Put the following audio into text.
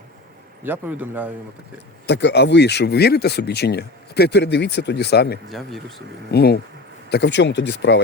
Я повідомляю йому таке. Так а ви що, ви вірите собі чи ні? Передивіться тоді самі. Я вірю собі. Ну, так а в чому тоді справа?